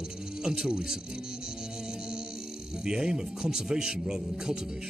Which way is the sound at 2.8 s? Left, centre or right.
Centre.